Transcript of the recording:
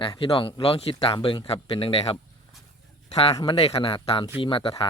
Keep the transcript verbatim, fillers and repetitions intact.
อ่ะพี่น้องลองคิดตามเบิ่งครับเป็นจังไดครับ ถ้ามันได้ขนาดตามที่มาตรฐาน